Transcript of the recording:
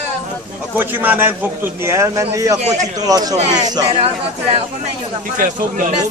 A kocsi már nem fog tudni elmenni, a kocsi tolasson vissza. Ki kell foglalnom.